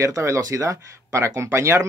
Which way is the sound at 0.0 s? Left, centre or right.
Right.